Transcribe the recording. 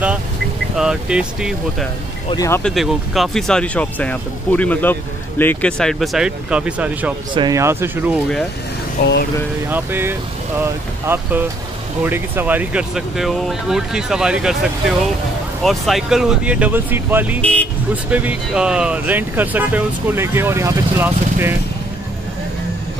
Tasty होता है। और यहाँ पे देखो काफ़ी सारी शॉप्स हैं यहाँ पे, पूरी मतलब लेक के side by side काफ़ी सारी शॉप्स हैं। यहाँ से शुरू हो गया है। और यहाँ पे आप घोड़े की सवारी कर सकते हो, ऊँट की सवारी कर सकते हो, और साइकिल होती है डबल सीट वाली, उस पर भी रेंट कर सकते हो उसको लेके, और यहाँ पे चला सकते हैं।